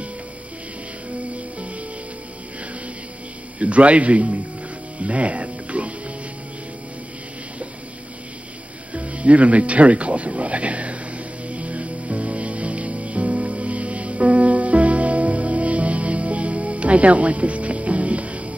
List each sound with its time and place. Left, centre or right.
3.5 s a man's voice: right
4.9 s music: right
8.9 s speech: right
11.4 s music: right